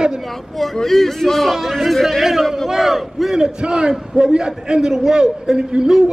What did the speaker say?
Now, for Esau is the end of the world. We're in a time where we at the end of the world, and if you knew